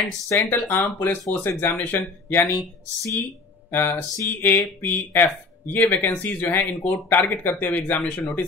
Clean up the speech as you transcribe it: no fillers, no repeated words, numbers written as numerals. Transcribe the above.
And Central Armed Police Force Examination यानी CAPF, ये vacancies जो हैं इनको टारगेट करते हुए एग्जामिनेशन नोटिस।